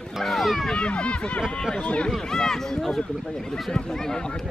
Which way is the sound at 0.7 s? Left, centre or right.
Left.